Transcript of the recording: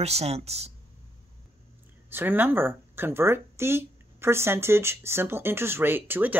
Cents. So remember, convert the percentage simple interest rate to a